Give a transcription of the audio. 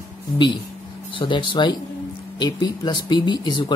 B. So that's why AP plus PB is equal.